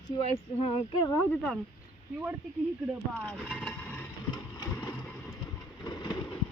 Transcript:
शिवाय हा राहू दे चालू. ही वडते की इकडं बाग.